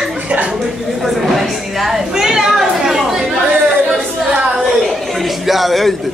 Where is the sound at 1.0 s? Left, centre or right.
Centre.